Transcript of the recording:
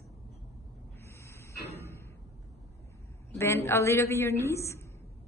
Bend a little bit your knees.